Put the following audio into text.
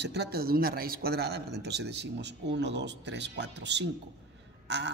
Se trata de una raíz cuadrada, ¿verdad? Entonces decimos 1, 2, 3, 4, 5. A.